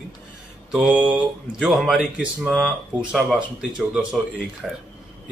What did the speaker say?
तो जो हमारी किस्म पूसा बासमती 1401 है,